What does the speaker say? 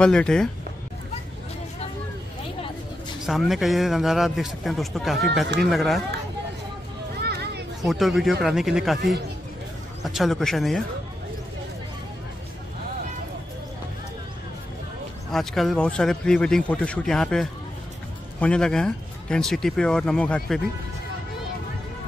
Late है। सामने का ये नज़ारा आप देख सकते हैं दोस्तों, काफ़ी बेहतरीन लग रहा है। फ़ोटो वीडियो कराने के लिए काफ़ी अच्छा लोकेशन है ये। आजकल बहुत सारे pre wedding photoshoot यहाँ पे होने लगे हैं, टेंट सिटी पे और नमो घाट पे भी।